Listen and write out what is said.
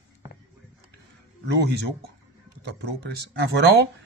Logisch ook, dat dat proper is. En vooral,